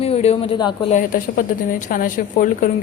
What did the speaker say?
मी व्हिडिओमध्ये दाखवले आहे तशा पद्धतीने छान असे फोल्ड करून.